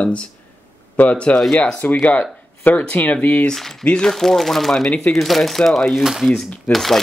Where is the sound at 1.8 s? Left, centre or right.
Left.